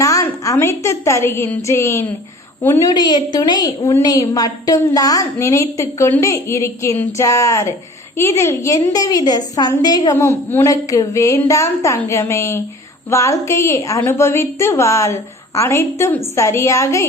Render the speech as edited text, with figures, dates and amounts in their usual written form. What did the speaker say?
நான் அமைத்து தருகின்றேன். உன்னுடைய துணை உன்னை மட்டும்தான் நினைத்து கொண்டு இருக்கின்றார். இதில் எந்தவித சந்தேகமும் உனக்கு வேண்டாம் தங்கமே. வாழ்க்கையை அனுபவித்து வாழ். அனைத்தும் சரியாக.